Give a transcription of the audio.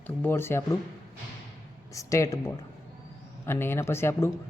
તો બોર્ડ છે આપણું સ્ટેટ બોર્ડ અને એના પછી આપણું.